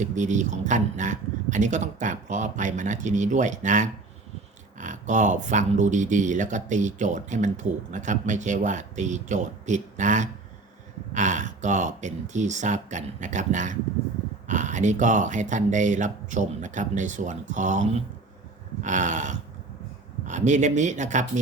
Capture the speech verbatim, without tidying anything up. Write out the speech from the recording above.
ดีๆของท่านนะ อันนี้ก็ต้องกราบขออภัยมาณที่นี้ด้วยนะ ก็ฟังดูดีๆ แล้วก็ตีโจทย์ให้มันถูกนะครับ ไม่ใช่ว่าตีโจทย์ผิดนะ อ่าก็เป็นที่ทราบกันนะครับนะ อ่าอันนี้ก็ให้ท่านได้รับชมนะครับในส่วนของ อ่า มีดเล่มนี้นะครับ